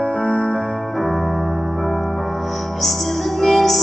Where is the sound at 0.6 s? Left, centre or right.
Centre.